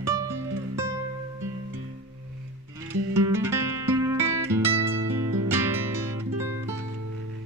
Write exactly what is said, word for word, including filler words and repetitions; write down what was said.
(no speech)